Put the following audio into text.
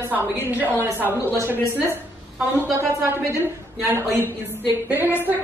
Hesabıma gelince onların hesabına ulaşabilirsiniz. Ama mutlaka takip edin. Yani ayıp, Instagram. Benim Instagram.